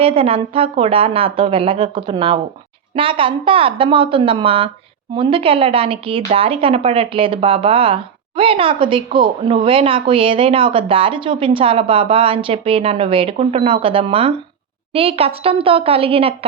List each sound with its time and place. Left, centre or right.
0.0 s a woman's voice: right